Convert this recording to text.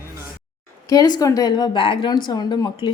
ಕೇಳಿಸ್ಕೊಂಡ್ರೆ ಅಲ್ವಾ background sound ಮಕ್ಕಳು.